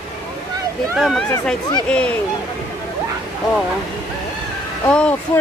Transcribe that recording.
Dito, magsa-sightseeing. Oh. Oh, for